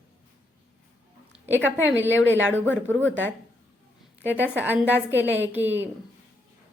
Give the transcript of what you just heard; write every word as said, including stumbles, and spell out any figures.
एका फॅमिलीला एवढे लाडू भरपूर होतात. ते तसा अंदाज केला आहे की.